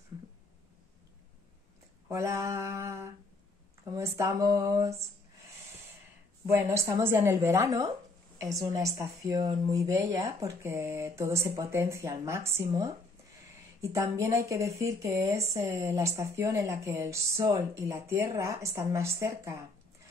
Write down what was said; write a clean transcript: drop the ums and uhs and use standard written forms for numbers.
Hola, ¿cómo estamos? Bueno, estamos ya en el verano. Es una estación muy bella porque todo se potencia al máximo. Y también hay que decir que es la estación en la que el sol y la tierra están más cerca.